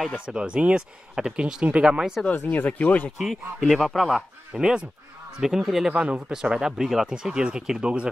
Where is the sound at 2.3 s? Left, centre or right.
Left.